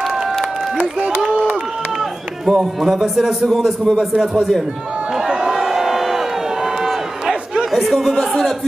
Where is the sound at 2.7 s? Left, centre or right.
Centre.